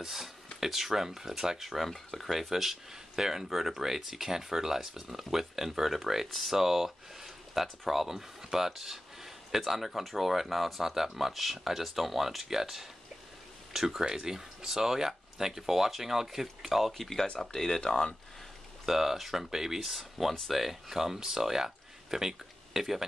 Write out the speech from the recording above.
It's shrimp, it's like shrimp, the crayfish. They're invertebrates. You can't fertilize with invertebrates, so that's a problem. But it's under control right now. It's not that much. I just don't want it to get too crazy. So yeah, thank you for watching. I'll keep you guys updated on the shrimp babies once they come. So yeah, if you have